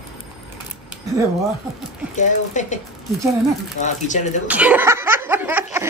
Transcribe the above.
अरे वाह। क्या है वो? किचन है ना? हाँ, किचन है, देखो।